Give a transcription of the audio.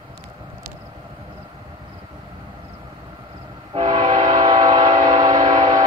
(no speech)